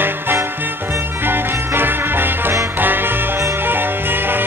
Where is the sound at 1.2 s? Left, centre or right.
Right.